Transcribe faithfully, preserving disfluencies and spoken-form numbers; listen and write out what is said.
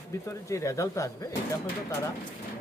ভিতরে যে রেজাল্টটা আসবে, এটা হলো তারা।